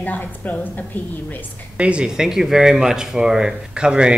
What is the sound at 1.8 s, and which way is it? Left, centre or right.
Speech, centre.